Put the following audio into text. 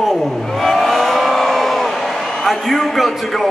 And you got to go.